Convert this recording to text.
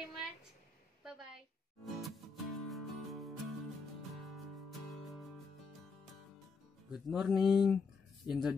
Much. Bye bye. Good morning.